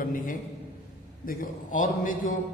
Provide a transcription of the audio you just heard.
करनी है। देखिए और में जो।